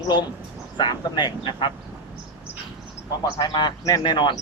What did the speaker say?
ลม 3 ตำแหน่งนะครับ ความปลอดภัยมาแน่นแน่นอน